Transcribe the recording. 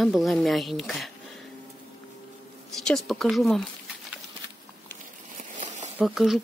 Была мягенькая. Сейчас покажу вам. Покажу,